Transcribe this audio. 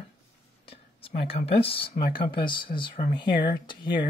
It's my compass. My compass is from here to here.